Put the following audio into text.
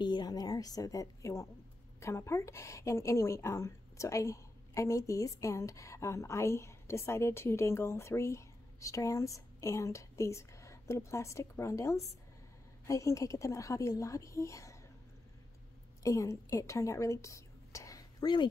Bead on there so that it won't come apart. And anyway, so I made these, and I decided to dangle 3 strands and these little plastic rondelles. I think I get them at Hobby Lobby, and it turned out really cute. Really.